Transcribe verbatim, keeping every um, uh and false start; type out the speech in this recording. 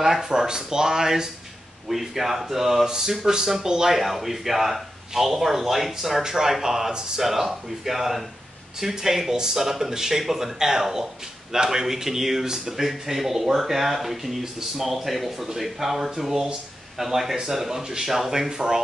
Back for our supplies. We've got a super simple layout. We've got all of our lights and our tripods set up. We've got an, two tables set up in the shape of an L. That way we can use the big table to work at, we can use the small table for the big power tools, and like I said, a bunch of shelving for all.